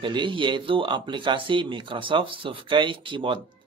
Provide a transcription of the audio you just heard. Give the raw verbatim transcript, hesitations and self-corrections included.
Pilih yaitu aplikasi Microsoft SwiftKey Keyboard.